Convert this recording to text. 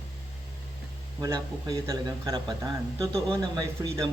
Wala po kayo talagang karapatan. Totoo na may freedom.